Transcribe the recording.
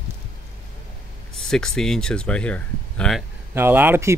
60 inches right here. All right. Now a lot of people